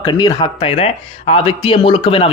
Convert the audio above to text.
ಕಣ್ಣೀರು ಹಾಕ್ತಾ ಇದೆ. ಆ ವ್ಯಕ್ತಿಯ ಮೂಲಕವೇ ನಾವು.